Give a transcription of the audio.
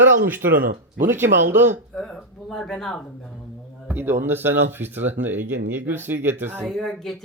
Almıştır onu. Bunu kim aldı? Bunlar ben aldım ben onu. Onları İyi de onu da sen almıştır anne. Ege niye gül suyu getirsin? Ay yok.